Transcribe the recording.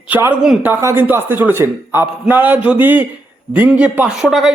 4 গুণ টাকা কিন্তু আসতে চলেছেন। আপনারা যদি দিন গিয়ে 500 টাকা।